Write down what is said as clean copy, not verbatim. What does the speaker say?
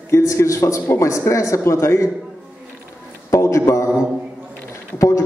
Aqueles que eles falam assim, pô, mas cresce a planta aí? Pau de barro. O pau de